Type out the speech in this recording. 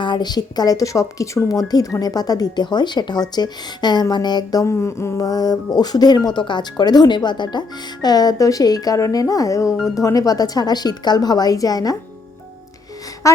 আর শীতকালে তো সব কিছুর মধ্যেই ধনে পাতা দিতে হয়, সেটা হচ্ছে মানে একদম ওষুধের মতো কাজ করে ধনে পাতাটা। তো সেই কারণে না ধনে পাতা ছাড়া শীতকাল ভাবাই যায় না। আর।